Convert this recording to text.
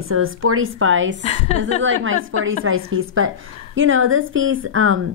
So Sporty Spice, this is like my Sporty Spice piece, but you know, this piece,